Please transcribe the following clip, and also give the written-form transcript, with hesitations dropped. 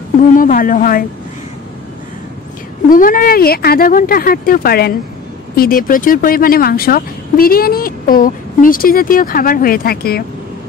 ঘুমও ভালো হয়। ঘুমানোর আগে আধা ঘন্টা হাঁটতেও পারেন। ঈদে প্রচুর পরিমাণে মাংস, বিরিয়ানি ও মিষ্টি জাতীয় খাবার হয়ে থাকে।